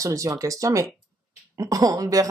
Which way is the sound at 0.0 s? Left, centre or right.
Right.